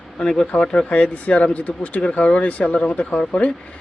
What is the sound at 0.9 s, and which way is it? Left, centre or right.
Speech, left.